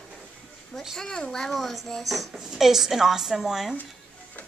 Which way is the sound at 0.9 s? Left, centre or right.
Centre.